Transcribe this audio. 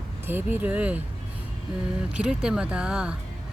대비를 기를 때마다.